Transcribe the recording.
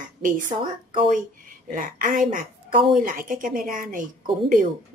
Bị xóa, coi là ai mà coi lại cái camera này cũng đều.